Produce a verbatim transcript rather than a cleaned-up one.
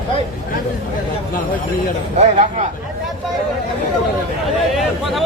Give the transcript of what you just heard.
এই রাখ না।